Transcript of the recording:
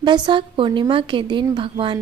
वैशाख पूर्णिमा के दिन भगवान।